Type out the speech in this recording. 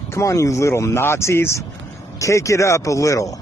Come on, you little Nazis. Take it up a little.